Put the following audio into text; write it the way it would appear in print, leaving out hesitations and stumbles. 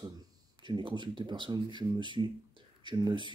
Je n'ai consulté personne, je ne suis.